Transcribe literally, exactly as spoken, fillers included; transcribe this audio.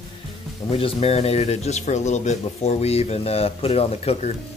And we just marinated it just for a little bit before we even uh, put it on the cooker.